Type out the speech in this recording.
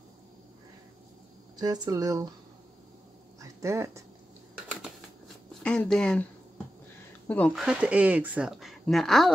Just a little like that. And then we're going to cut the eggs up. Now, I